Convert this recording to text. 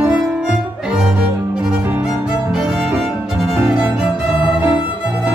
(no speech)